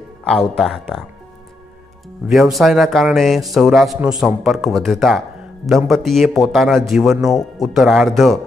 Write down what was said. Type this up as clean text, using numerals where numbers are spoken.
આવતા હતા. વ્યવસાયના કારણે સૌરાષ્ટ્રનો સંપર્ક વધતા દંપતીએ પોતાના જીવનનો ઉત્તરાર્ધ.